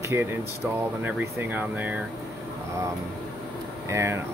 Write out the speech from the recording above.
Kit installed and everything on there. And